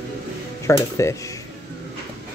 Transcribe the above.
Try to fish.